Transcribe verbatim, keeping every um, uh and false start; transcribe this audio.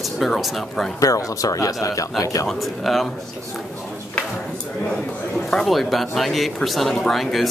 It's barrels, not brine. Barrels, I'm sorry. Yes, not, Not, uh, not gallons. Not gallons. Um, probably about ninety-eight percent of the brine goes